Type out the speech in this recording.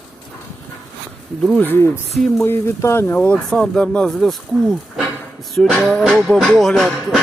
Друзі, всім мої вітання. Олександр на зв'язку. Сьогодні робимо огляд.